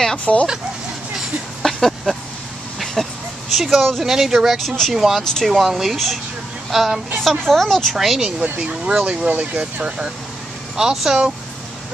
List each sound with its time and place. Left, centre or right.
0.2 s speech: left
1.6 s a sound: centre
3.5 s speech: centre
4.6 s speech: centre
4.9 s speech: centre
5.2 s speech: centre
5.5 s speech: centre
8.5 s speech: centre